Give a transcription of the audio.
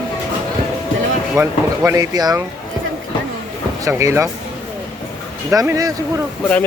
Dalawa. 180 ang Isang ano? Isang kilo? Ang dami na yan siguro. Marami.